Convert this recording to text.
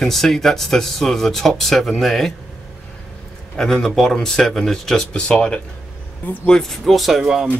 Can see that's the sort of the top 7 there, and then the bottom 7 is just beside it. We've also